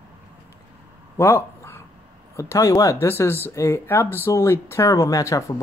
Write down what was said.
Well, I'll tell you what, this is a absolutely terrible matchup for